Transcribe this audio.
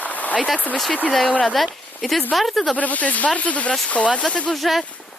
A i tak sobie świetnie dają radę. I to jest bardzo dobre, bo to jest bardzo dobra szkoła, dlatego że